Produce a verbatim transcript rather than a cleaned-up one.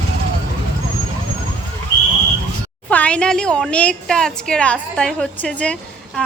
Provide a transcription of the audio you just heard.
Finally অনেকটা আজকে রাস্তায় হচ্ছে যে।